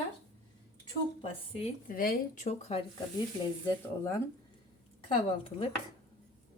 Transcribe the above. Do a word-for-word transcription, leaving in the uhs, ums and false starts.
Çok basit ve çok harika bir lezzet olan kahvaltılık.